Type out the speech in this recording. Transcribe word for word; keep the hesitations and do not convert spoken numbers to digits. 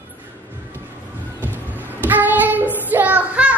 I am so hot.